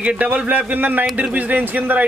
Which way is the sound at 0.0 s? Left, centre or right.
Right.